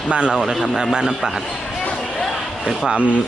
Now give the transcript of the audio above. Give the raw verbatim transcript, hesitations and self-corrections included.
บ้านเรานะครับบ้านน้ำปาด เป็นความ